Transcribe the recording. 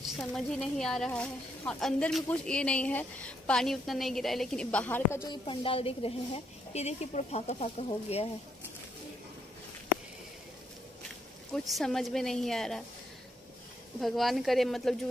समझ ही नहीं आ रहा है। और अंदर में कुछ ये नहीं है, पानी उतना नहीं गिरा है, लेकिन बाहर का जो ये पंडाल देख रहे हैं, ये देखिए पूरा फाका फाका हो गया है। कुछ समझ में नहीं आ रहा। भगवान करे मतलब जो।